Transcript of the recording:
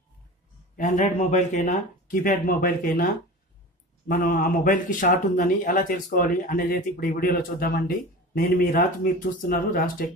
Android మొబైల్కైనా keypad మొబైల్కైనా మనం ఆ మొబైల్కి షార్ట్ ఉందని ఎలా తెలుసుకోవాలి అనేది అయితే ఇప్పుడు ఈ వీడియోలో చూద్దామండి. నేను మీ రాజ్, మీరు చూస్తున్నారు రాజ్ టెక్.